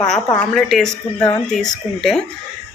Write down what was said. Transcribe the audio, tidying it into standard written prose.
పాప ఆమ్లెట్ వేసుకుందామని తీసుకుంటే.